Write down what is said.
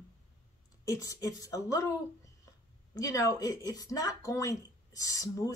It's a little, you know, it's not going smooth.